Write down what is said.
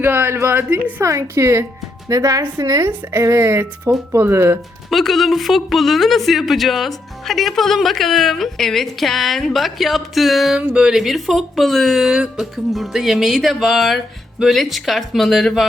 Galiba, değil mi sanki? Ne dersiniz? Evet, fok balığı. Bakalım bu fok balığını nasıl yapacağız? Hadi yapalım bakalım. Evet Ken, bak yaptım. Böyle bir fok balığı. Bakın burada yemeği de var. Böyle çıkartmaları var.